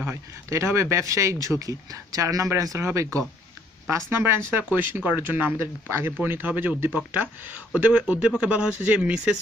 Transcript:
হয়। তো এটা হবে ব্যবসায়িক ঝুঁকি। 4 নম্বর অ্যান্সার হবে গ। 5 নম্বর অ্যান্সার কোয়েশ্চেন করার জন্য আমাদের আগে পড়ে নিতে হবে যে উদ্দীপকটা। উদ্দীপকে বলা হচ্ছে যে মিসেস